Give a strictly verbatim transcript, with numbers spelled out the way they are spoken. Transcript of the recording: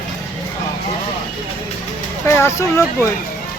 এই আসল লোক কই?